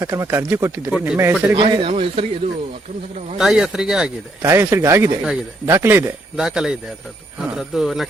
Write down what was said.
ಸಕ್ರಮಕ್ಕೆ ಅರ್ಜಿ ಕೊಟ್ಟಿದ್ರಿ, ನಿಮ್ಮ ಹೆಸರಿಗೆ? ನಮ್ಮ ಹೆಸರಿಗೆ ಇದು ಅಕ್ರಮ ಸಕ್ರಮ. ತಾಯಿ ಹೆಸರಿಗೆ ಆಗಿದೆ. ತಾಯಿ ಹೆಸರಿಗೆ ಆಗಿದೆ. ಆಗಿದೆ. ದಾಖಲೆ ಇದೆ. ದಾಖಲೆ ಇದೆ ಅದರದ್ದು.